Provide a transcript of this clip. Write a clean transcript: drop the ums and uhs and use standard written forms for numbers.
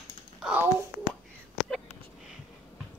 Oh.